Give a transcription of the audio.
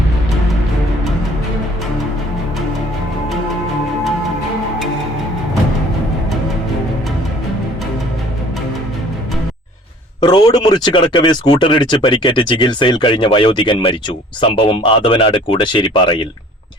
Road മുറിച്ച് കടക്കവേ സ്കൂട്ടറിടിച്ച് പരിക്കേറ്റ് ചികിത്സയിൽ കഴിഞ്ഞ വയോധികൻ മരിച്ചു. സംഭവം ആദവനാട് കൂടശ്ശേരിപ്പാറയിൽ.